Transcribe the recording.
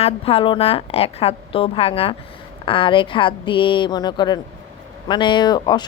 হাত ভালো না, এক হাত তো ভাঙা, আর এক হাত দিয়ে মনে করেন মানে।